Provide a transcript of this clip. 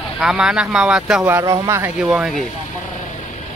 Amanah mawadah warohmah iki wong iki.